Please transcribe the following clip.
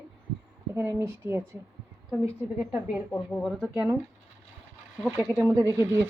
এখানে মিষ্টি আছে, তো মিষ্টির প্যাকেটটা বের করবো বলো তো কেন? দেখো প্যাকেটের মধ্যে রেখে দিয়েছে।